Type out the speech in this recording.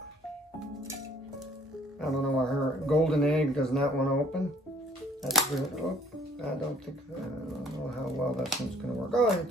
I don't know why her golden egg does not want to open. That's good. Oh, I don't know how well this one's going to work. Oh,